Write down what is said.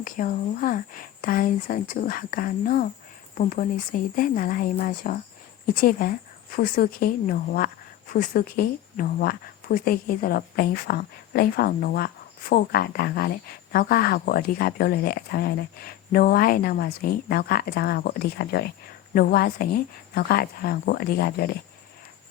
今日は大山中墓の文法について習いましょう。1番、普通形のは、普通形のは、普通形ဆိုတော့ plain form, plain form のは for ကဒါကလည်းနောက်ကဟာကိုအဓိကပြောလွယ်တဲ့အကြောင်းအရာနဲ့ のはရဲ့နောက်မှာဆိုရင်နောက်ကအကြောင်းအရာကိုအဓိကပြောတယ်။ のはဆိုရင်နောက်ကအကြောင်းအရာကိုအဓိကပြောတယ်။